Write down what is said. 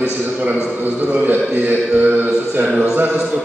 Комісії з охорони здоров'я і соціального захисту.